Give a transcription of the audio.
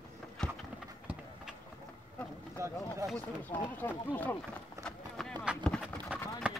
Drugu stranu.